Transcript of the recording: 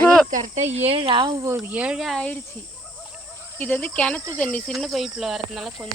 கரெக்டாக 7 ஆகும் போகுது, 7 ஆயிடுச்சு. இது வந்து கிணத்து தண்ணி சின்ன பைப்பில் வர்றதுனால கொஞ்சம்.